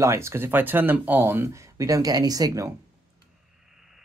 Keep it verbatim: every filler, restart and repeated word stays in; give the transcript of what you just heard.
Lights, because if I turn them on, we don't get any signal.